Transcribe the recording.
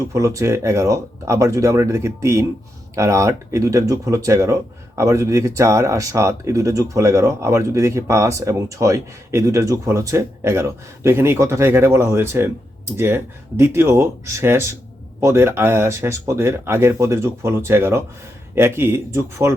যোগফল হচ্ছে 11। আবার যদি আমরা এটা দেখি 3 আর 8, এই দুইটার যোগফল হচ্ছে 11। আবার যদি দেখি 4 আর 7, এই দুইটার যোগফল 11। আবার যদি দেখি 5 এবং 6, এই দুইটার যোগফল হচ্ছে 11। তো এখানে এই কথাটা এখানে বলা হয়েছে যে দ্বিতীয় শেষ পদের আগের পদের যোগফল হচ্ছে 11। একই যোগফল।